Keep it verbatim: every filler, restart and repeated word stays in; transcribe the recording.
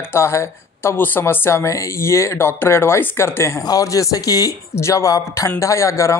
लगता है, तब उस समस्या में ये डॉक्टर एडवाइस करते हैं। और जैसे कि जब आप ठंडा या गर्म।